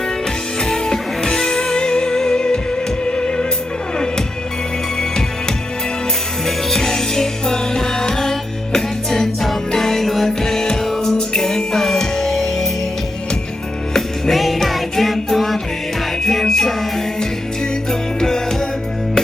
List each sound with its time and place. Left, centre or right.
0.6 s music: centre
6.7 s music: centre
13.9 s music: centre